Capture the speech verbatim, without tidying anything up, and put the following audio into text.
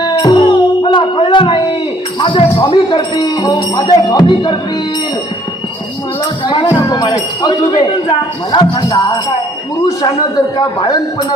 मला कळलं नाही. माझे स्वामी करतील, माझे स्वामी करतील. मला काय मला नको, मला. असू दे. तुम्ही जा. मला सांगा, पुरुषानं जर का बाळणपण.